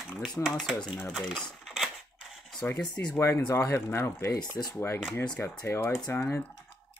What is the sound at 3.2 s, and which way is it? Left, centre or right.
Speech, left.